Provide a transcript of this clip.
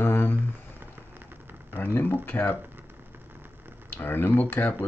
Our nimble cap. Our nimble cap.